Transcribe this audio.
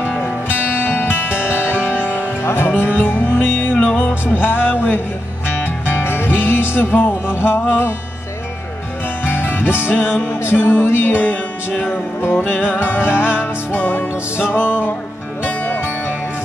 On a lonely, lonesome highway east of Omaha, listen to the engine moaning, I just want a song.